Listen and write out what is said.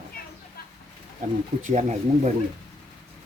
อันผู้เขียนให้มึงเบิ่ง